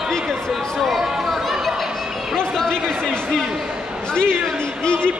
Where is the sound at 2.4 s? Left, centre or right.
Centre.